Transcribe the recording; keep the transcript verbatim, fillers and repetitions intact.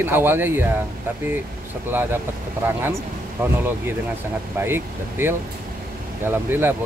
Awalnya iya, tapi setelah dapat keterangan kronologi dengan sangat baik, detail, ya alhamdulillah.